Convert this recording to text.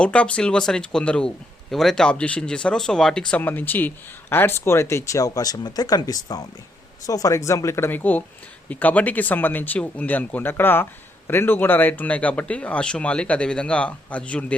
Out of syllabus అని కొందరు ఎవరైతే ఆబ్జెక్షన్ చేశారో సో వాటికి సంబంధించి యాడ్ స్కోర్ అయితే ఇచ్చే అవకాశం అయితే కనిపిస్తూ ఉంది. So for example ఇక్కడ మీకు ఈ కబడ్డీకి సంబంధించి ఉంది అనుకోండి, అక్కడ రెండు కూడా రైట్ ఉన్నాయి కాబట్టి ఆషు మాలిక్ అదేవిధంగా అర్జున్.